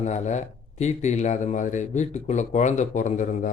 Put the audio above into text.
அதனால் தீட்டு இல்லாத மாதிரி வீட்டுக்குள்ளே குழந்தை பிறந்திருந்தா.